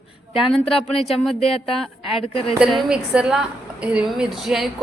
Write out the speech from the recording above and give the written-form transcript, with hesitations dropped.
त्यानंतर आपण याच्यामध्ये आता ॲड करायचं. तर मी मिक्सरला हिरवी मिरची आणि